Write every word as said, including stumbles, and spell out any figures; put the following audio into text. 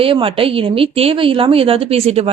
மாட்டேன். இனிமே தேவையில்லாம ஏதாவது பேசிட்டு.